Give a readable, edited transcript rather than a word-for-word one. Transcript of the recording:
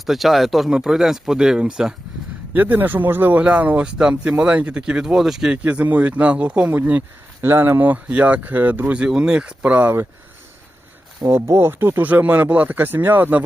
Вистачає, тож ми пройдемось, подивимося. Єдине, що можливо гляну, ось там ці маленькі такі відводочки, які зимують на глухому дні. Глянемо, як, друзі, у них справи. О, бо тут уже в мене була така сім'я одна.